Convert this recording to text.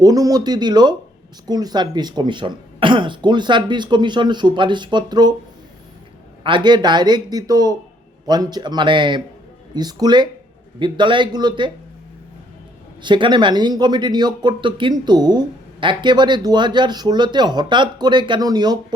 অনুমতি দিল school service commission. School service commission সুপারিশপত্র আগে ডাইরেক্ট দিত মানে স্কুলে, বিদ্যালয়গুলোতে, সেখানে ম্যানেজিং কমিটি নিয়োগ করতো। কিন্তু একেবারে 2016-তে হঠাৎ করে কেন নিয়োগ?